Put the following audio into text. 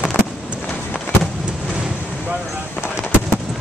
Right around.